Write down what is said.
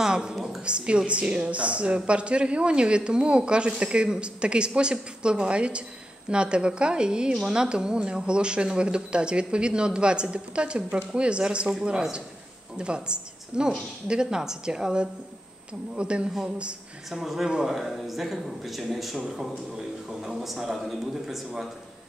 В спілці з партією регіонів, і тому, кажуть, такий спосіб впливають на ТВК, і вона тому не оголошує нових депутатів. Відповідно, 20 депутатів бракує зараз в облраді. 20. Ну, 19, але там один голос. Це можливо з декількох причин. Якщо Верховна обласна рада не буде працювати.